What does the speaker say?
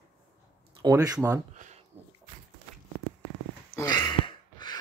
Ohne Schmarrn.